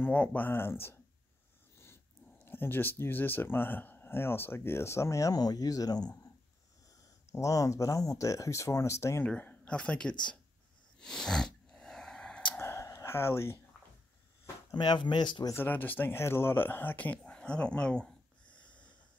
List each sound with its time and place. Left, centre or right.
0.0 s speech: left
2.3 s speech: left
7.2 s speech: left
9.4 s speech: centre
11.0 s a sound: centre
12.5 s a sound: left
14.7 s speech: left
15.5 s speech: left
18.6 s wheeze: centre